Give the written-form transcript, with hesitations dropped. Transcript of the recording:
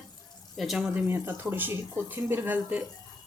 याच्यामध्ये मी आता थोडीशी कोथिंबीर घालते.